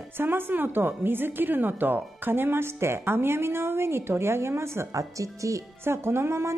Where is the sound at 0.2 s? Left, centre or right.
Right.